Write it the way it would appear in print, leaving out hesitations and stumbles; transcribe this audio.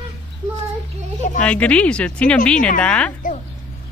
Ai grijă, ține-o bine, da?